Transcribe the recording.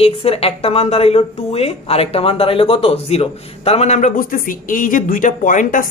X এর একটা মান দাঁড়াইলো 2a আর একটা মান দাঁড়াইলো কত? 0। তার মানে আমরা বুঝতেছি এই যে দুইটা পয়েন্ট আছে।